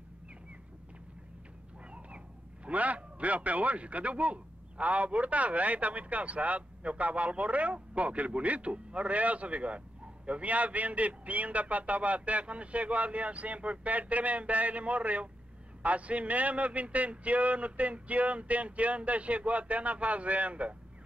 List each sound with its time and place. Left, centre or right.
1.9 s a man's voice: right